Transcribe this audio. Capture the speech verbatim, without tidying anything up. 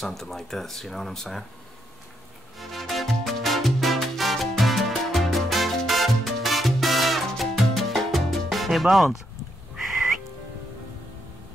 Something like this, you know what I'm saying? Hey, Bones.